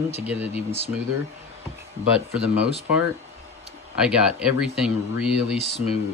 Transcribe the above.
To get it even smoother. But for the most part, I got everything really smooth.